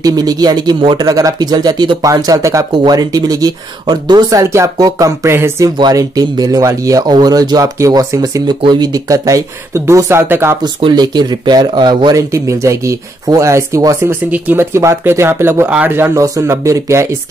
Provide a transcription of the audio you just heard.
मिलेगी, यानी कि मोटर अगर आपकी जल जाती है तो 5 साल तक आपको वारंटी मिलेगी और 2 साल की आपको कंप्रेहेंसिव वारंटी मिलने वाली है। ओवरऑल जो आपके वॉशिंग मशीन में कोई भी दिक्कत आई तो 2 साल तक आप उसको लेके रिपेयर वारंटी मिल जाएगी। वो इसकी वॉशिंग मशीन की कीमत की बात करें तो यहाँ पे लगभग 8,990 रुपया इसकी।